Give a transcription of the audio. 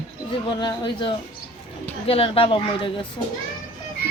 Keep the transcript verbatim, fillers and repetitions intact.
জীবনে ওই যে গেলার বাবা মরে গেছে।